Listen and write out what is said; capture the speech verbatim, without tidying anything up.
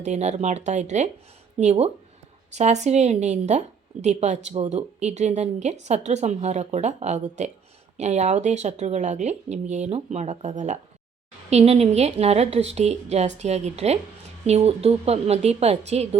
ಏನಾದ್ರು ಮಾಡ್ತಾಯಿದ್ರೆ ನೀವು ಸಾಸಿವೆ ಎಣ್ಣೆಯಿಂದ ದೀಪ ಹಚ್ಬೋದು. ಇದರಿಂದ ನಿಮಗೆ ಶತ್ರು ಸಂಹಾರ ಕೂಡ ಆಗುತ್ತೆ. ಯಾವುದೇ ಶತ್ರುಗಳಾಗಲಿ ನಿಮಗೇನು ಮಾಡೋಕ್ಕಾಗಲ್ಲ. ಇನ್ನು ನಿಮಗೆ ನರದೃಷ್ಟಿ ಜಾಸ್ತಿಯಾಗಿದ್ದರೆ ನೀವು ಧೂಪ ದೀಪ ಹಚ್ಚಿ.